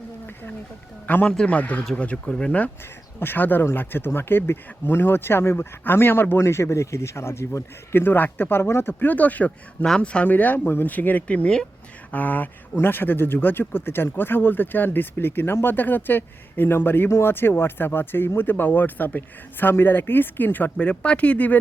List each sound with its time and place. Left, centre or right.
1.0 s speech: centre
3.2 s speech: left